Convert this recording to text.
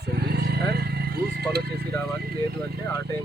And rules follow చేసి రావాలి. లేదు అంటే ఆ టైం.